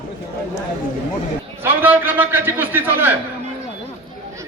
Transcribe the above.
14 क्रमांकाची कुस्ती चालू आहे.